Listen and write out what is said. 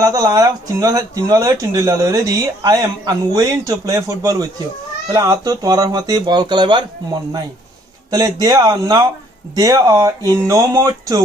Tóile añára tinnúa loi tin dhoilla loi di, I am unwilling to play football with you. Tóile añáttu tuáñrar fúañti bol kélaibar mon nái. Tóile they are in no mood to.